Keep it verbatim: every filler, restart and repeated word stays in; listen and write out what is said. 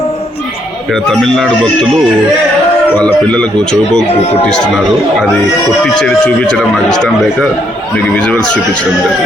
ఇక్కడ తమిళనాడు భక్తులు వాళ్ళ పిల్లలకు చెవిపోగు కుట్టిస్తున్నారు. అది కుట్టించేది చూపించడం నాకు ఇష్టం లేక మీకు విజువల్స్ చూపించడం లేదు.